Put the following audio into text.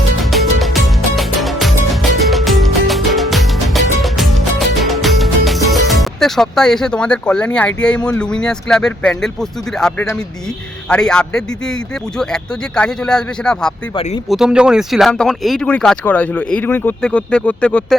প্রত্যেক সপ্তাহে এসে তোমাদের কল্যাণী আইটিআই মোড় লুমিনিয়াস ক্লাবের প্যান্ডেল প্রস্তুতির আপডেট আমি দিই। আর এই আপডেট দিতে দিতে পুজো এত যে কাছে চলে আসবে সেটা ভাবতেই পারিনি। প্রথম যখন এসেছিলাম তখন এইটুকুনি কাজ করা হয়েছিল, এইটুকুনি করতে করতে করতে করতে।